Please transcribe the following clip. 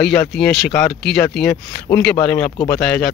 जाती हैं, शिकार की जाती हैं, उनके बारे में आपको बताया जाता है।